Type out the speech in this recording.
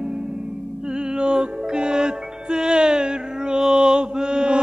Lo que te robé.